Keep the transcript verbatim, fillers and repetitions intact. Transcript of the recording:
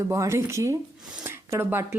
బాడీకి. ఇక్కడ బట్టలు.